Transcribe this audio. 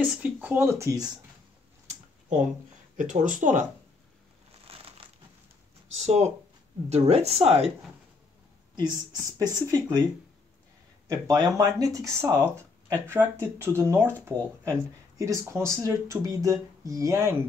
Specific qualities on a torus donut. So the red side is specifically a biomagnetic south attracted to the North Pole, and it is considered to be the yang.